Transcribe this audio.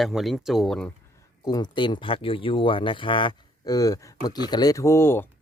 หัวลิงโจร กุ้งเต้นผักยั่วๆ นะคะ เมื่อกี้ก็เลยโทร